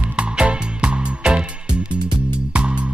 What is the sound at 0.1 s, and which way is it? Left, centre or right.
Music, right.